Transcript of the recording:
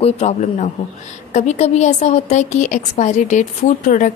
कोई प्रॉब्लम ना हो। कभी कभी ऐसा होता है कि expiry date food product.